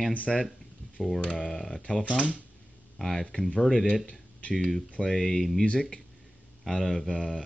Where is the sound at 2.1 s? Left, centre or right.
Right.